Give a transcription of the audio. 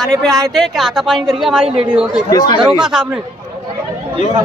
थाने पे आए थे कि हाथापाई करी हमारी लेडीजों से, दरोगा साहब ने।